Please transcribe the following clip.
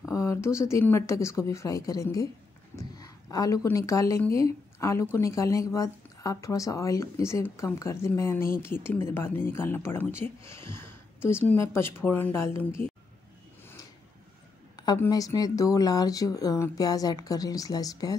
और 2 से 3 मिनट तक इसको भी फ्राई करेंगे। आलू को निकाल लेंगे। आलू को निकालने के बाद आप थोड़ा सा ऑयल इसे कम कर दें, मैं नहीं की थी, मेरे बाद में निकालना पड़ा मुझे। तो इसमें मैं पचफोड़न डाल दूँगी। अब मैं इसमें 2 लार्ज प्याज ऐड कर रही हूँ, स्लाइस प्याज।